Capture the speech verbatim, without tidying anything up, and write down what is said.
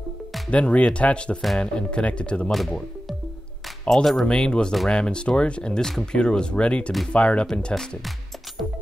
Then reattach the fan and connect it to the motherboard. All that remained was the RAM and storage, and this computer was ready to be fired up and tested.